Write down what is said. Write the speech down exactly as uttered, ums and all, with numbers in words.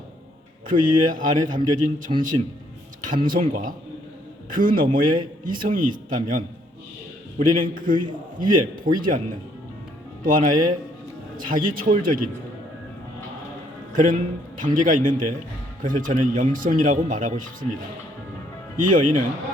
그 이외 안에 담겨진 정신, 감성과 그 너머에 이성이 있다면 우리는 그 이외에 보이지 않는 또 하나의 자기 초월적인 그런 단계가 있는데 그것을 저는 영성이라고 말하고 싶습니다. 이 여인은.